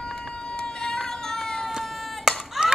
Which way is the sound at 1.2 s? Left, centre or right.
Centre.